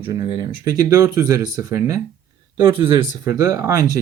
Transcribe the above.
Veriyormuş. Peki 4 üzeri 0 ne? 4 üzeri 0 da aynı şekilde.